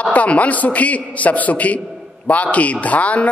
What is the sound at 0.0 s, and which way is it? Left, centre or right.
A man's voice, left.